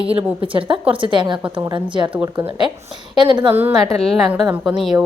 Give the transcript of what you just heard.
നെയ്യിൽ മൂപ്പിച്ചെടുത്ത കുറച്ച് തേങ്ങാക്കൊത്തും കൂടെ ഒന്ന് ചേർത്ത് കൊടുക്കുന്നുണ്ട്. എന്നിട്ട് നന്നായിട്ട് എല്ലാം കൂടെ നമുക്കൊന്ന്.